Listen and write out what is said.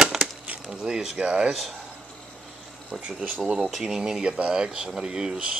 of these guys, which are just the little teeny media bags. I'm going to use